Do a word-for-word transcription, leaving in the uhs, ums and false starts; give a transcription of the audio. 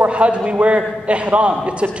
Hajj, we wear ihram. It's a